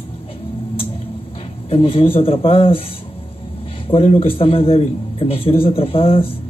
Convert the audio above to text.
Emociones atrapadas. ¿Cuál es lo que está más débil? Emociones atrapadas.